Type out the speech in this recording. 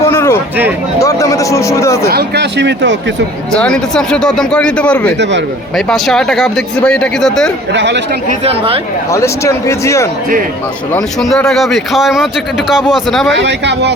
15। জি। দরদামে তো সুযোগ সুবিধা আছে। হালকা সীমিত কিছু। যারা নিতে চান সে দরদাম করে নিতে পারবে। নিতে পারবে। ভাই, পাশে আরেকটা গাব দেখতেছি ভাই, এটা কি জাতের? এটা হলস্টাইন ফ্রিজিয়ান ভাই। Holstein Friesian. জি। মাশাআল্লাহ, অনেক সুন্দর একটা গাবি। খাওয়ায় মনে হচ্ছে একটু কাবু আছে না ভাই? ভাই, কাবু।